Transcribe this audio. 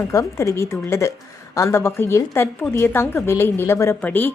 சங்கம் தெரிவித்துள்ளது. அந்த வகையில் தற்போதைய தங்க விலை நிலவரப்படி